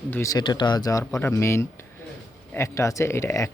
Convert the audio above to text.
দুই সাইডে টাওয়ার যাওয়ার পরে মেইন একটা আছে, এটা।